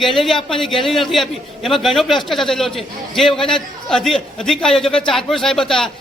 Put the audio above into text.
Gallery આપવાની gallery નથી આપી, એમાં ઘણો ભ્રષ્ટાચાર થયેલો છે. જે વખતના અધિકારીઓ, જે ચારપોર સાહેબ હતા.